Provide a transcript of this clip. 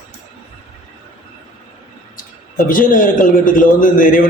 விஜயநகர கல்வெட்டுகளை வந்து இந்த இறைவன்.